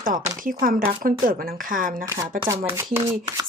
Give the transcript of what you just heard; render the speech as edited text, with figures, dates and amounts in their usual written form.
ต่อกันที่ความรักคนเกิดวันอังคารนะคะ ประจำวันที่